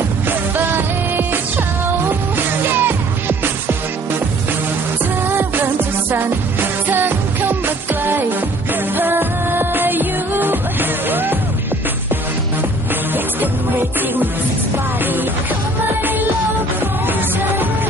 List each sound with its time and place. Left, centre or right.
0.3 s music: right
5.3 s music: right
6.9 s music: right